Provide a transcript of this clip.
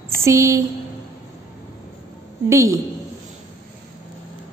C, D.